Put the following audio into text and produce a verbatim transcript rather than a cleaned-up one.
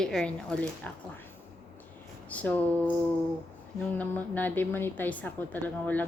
Earn ulit ako. So, nung na-demonetize ako, talagang walang